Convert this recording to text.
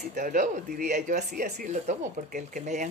¿No? Diría yo así, así lo tomo, porque el que me hayan